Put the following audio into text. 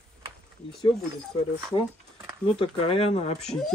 И все будет хорошо. Ну, такая она общительная.